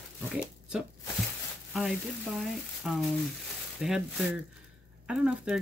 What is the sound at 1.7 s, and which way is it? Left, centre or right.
Speech, centre.